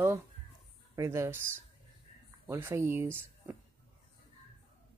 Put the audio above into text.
Or this? What if I use?